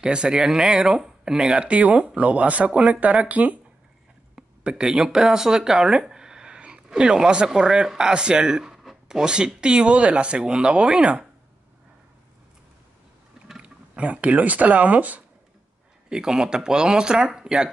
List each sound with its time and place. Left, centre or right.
0.0 s speech: right
1.7 s speech: right
4.4 s speech: right
13.6 s speech: right
16.1 s speech: centre